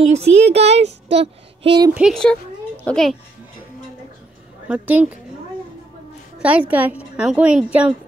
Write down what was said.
You see it, guys? The hidden picture? Okay. I think. Size, guys. I'm going to jump.